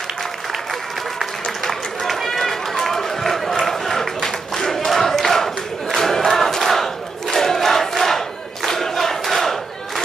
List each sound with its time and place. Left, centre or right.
1.6 s run: centre
4.2 s a sound: centre
4.7 s battle cry: centre
5.9 s crowd: centre
8.6 s battle cry: centre